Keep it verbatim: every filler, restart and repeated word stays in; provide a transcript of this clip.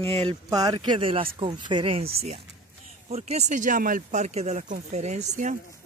El Parque de las Conferencias. ¿Por qué se llama el Parque de las Conferencias?